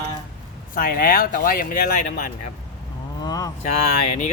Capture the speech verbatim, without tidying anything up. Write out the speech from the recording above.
ใส่แล้วแต่ว่ายังไม่ได้ไล่น้ำมันครับ อ๋อ ใช่ อันนี้